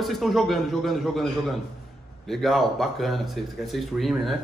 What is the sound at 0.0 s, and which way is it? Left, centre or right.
A man's voice, centre.